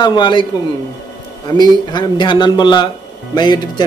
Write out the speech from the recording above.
আসসালামু আলাইকুম, আমি হান্নান মোল্লা, my YouTube.